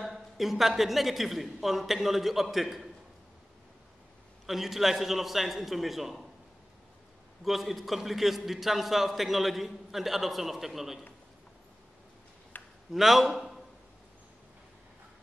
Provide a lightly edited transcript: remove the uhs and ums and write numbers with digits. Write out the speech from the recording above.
Impacted negatively on technology uptake and utilization of science information because it complicates the transfer of technology and the adoption of technology. Now,